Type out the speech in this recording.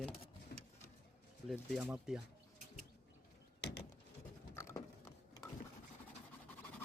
Blade দিয়া মাপ দিয়া।